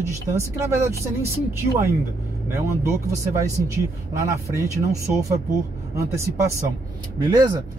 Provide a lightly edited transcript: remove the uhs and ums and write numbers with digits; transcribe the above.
Distância que na verdade você nem sentiu ainda, né? Uma dor que você vai sentir lá na frente, não sofra por antecipação, beleza?